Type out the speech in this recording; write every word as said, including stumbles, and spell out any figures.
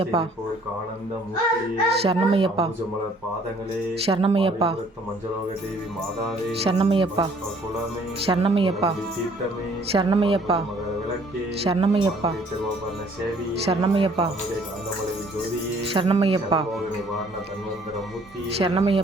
போருக்கு ஆனந்த மூர்த்தியே, சரணமையப்பா. அம்புஜமலர் பாதங்களே, சரணமையப்பா. மாளிகைப்புறத்து மஞ்சலோக தேவி மாதாவே, சரணமையப்பா. புஷ்ப குலமே, சரணமையப்பா. தீர்த்தமே, சரணமையப்பா. மகர விளக்கே, சரணமையப்பா. திருவாபரண சேவியே, சரணமையப்பா. அமுதே காந்தமலை ஜோதியே, சரணமையப்பா. சர்வோக நிவாரண தன்வந்திர மூர்த்தியே. சரணமையப்பா.